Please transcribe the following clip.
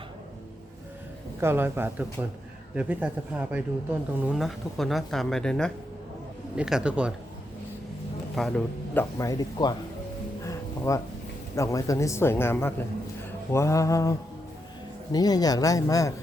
900 บาททุกคน เดี๋ยวพี่ตาจะพาไปดูต้นตรงนู้นนะทุกคนเนาะตามไปเลยนะ นี่ค่ะทุกคน พาดูดอกไม้ดีกว่า เพราะว่าดอกไม้ตัวนี้สวยงามมากเลย ว้าว นี่อยากได้มาก